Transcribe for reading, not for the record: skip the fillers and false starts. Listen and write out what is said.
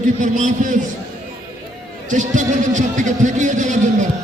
Keeper Mahfuz চেষ্টা করবেন শটটিকে ঠেকিয়ে যাওয়ার জন্য।